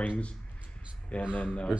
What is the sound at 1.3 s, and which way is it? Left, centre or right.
Speech, left.